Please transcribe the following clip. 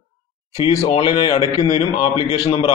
Fees ഓൺലൈനായി അടയ്ക്കുന്നതിനും application number.